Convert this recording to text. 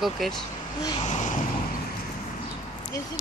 Coques.